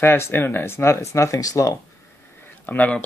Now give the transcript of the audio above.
Fast internet. It's nothing slow. I'm not going to